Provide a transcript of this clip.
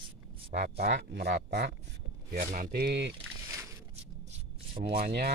Rata, merata, biar nanti semuanya.